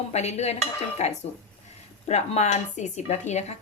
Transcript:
ไปเรื่อยๆนะคะ จนไก่สุก ประมาณ 40 นาทีนะคะ